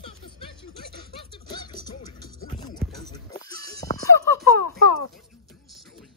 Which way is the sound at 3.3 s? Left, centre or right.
Centre.